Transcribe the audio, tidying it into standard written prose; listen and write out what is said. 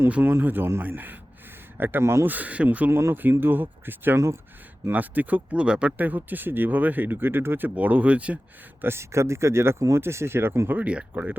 মুসলমান হয়ে জন্মায় না। একটা মানুষ, সে মুসলমান হোক, হিন্দু হোক, খ্রিস্টান হোক, নাস্তিক হোক, পুরো ব্যাপারটাই হচ্ছে সে যেভাবে এডুকেটেড হয়েছে, বড় হয়েছে, তার শিক্ষা দীক্ষা যেরকম হয়েছে, সে সেরকমভাবে রিয়্যাক্ট করে। এটা।